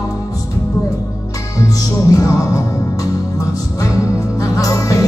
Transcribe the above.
To break, and so we all must lend a helping.